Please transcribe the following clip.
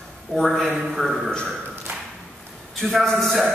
or in queer literature. 2006.